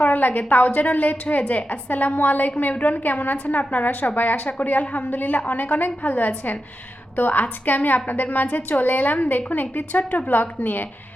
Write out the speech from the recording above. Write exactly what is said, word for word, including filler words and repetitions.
করা লাগে, তাও যেন লেট হয়ে যায়। আসসালামু আলাইকুম এভরিওয়ান, কেমন আছেন আপনারা সবাই? আশা করি আলহামদুলিল্লাহ অনেক অনেক ভালো আছেন। তো আজকে আমি আপনাদের মাঝে চলে এলাম দেখুন একটি ছোট্ট ব্লগ নিয়ে।